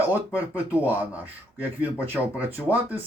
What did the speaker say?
От Перпетуа наш, як він почав працювати.